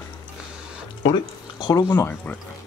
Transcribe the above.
あれ辛くない？これ。